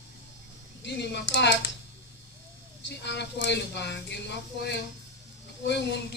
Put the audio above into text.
Dini mapat, ci an apwoyo Lubanga gin ma apwoyo, apwoyo wun.